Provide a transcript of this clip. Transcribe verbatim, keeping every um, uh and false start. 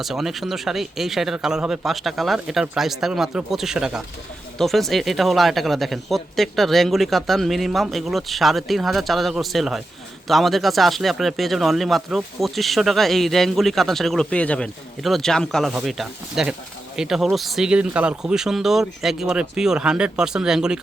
আছে, অনেক সুন্দর শাড়ি। এই শাড়িটার কালার হবে পাঁচটা কালার, এটার প্রাইস থাকবে মাত্র পঁচিশশো টাকা। তো ফ্রেন্ডস, এটা হলো আরেকটা কালার দেখেন, প্রত্যেকটা রেঙ্গুলি কাতান মিনিমাম এগুলো সাড়ে তিন হাজার চার হাজার করে সেল হয়। তো আমাদের কাছে আসলে আপনারা পেয়ে যাবেন অনলি মাত্র পঁচিশশো টাকা এই রেঙ্গুলি কাতান শাড়িগুলো পেয়ে যাবেন। এটা হলো জাম কালার হবে, এটা দেখেন, এটা হলো sea green colour, খুবই সুন্দর, একেবারে pure hundred percent রেঙ্গুলি।